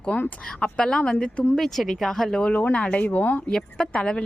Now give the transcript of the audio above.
இருக்கும். அப்போல்லாம் வந்து தும்பை செடிக்காக லோலோன்னு அலைவோம். எப்போ தலைவலி.